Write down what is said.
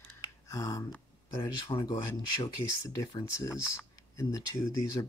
But I just want to go ahead and showcase the differences in the two. These are